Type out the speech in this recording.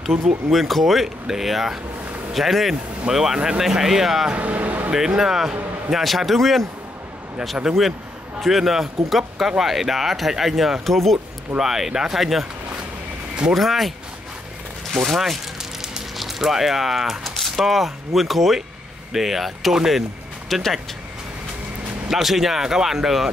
Thun vụn nguyên khối để rải nền. Mời các bạn hãy đến nhà sàn Thái Nguyên. Nhà sàn Thái Nguyên chuyên cung cấp các loại đá thạch anh thô vụn, loại đá thạch anh 12 12, loại to nguyên khối để chôn nền chân trạch. Đang xây nhà các bạn.